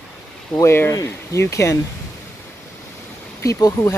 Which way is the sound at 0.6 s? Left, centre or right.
Left.